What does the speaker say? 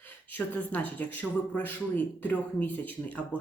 Що це значить? Якщо ви пройшли трьохмісячний або